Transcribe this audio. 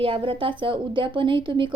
या व्रताचं उद्यापनही तुम्ही.